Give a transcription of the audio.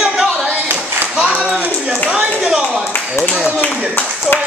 Give God a hand. Hallelujah. Thank you, Lord. Amen. Hallelujah. So.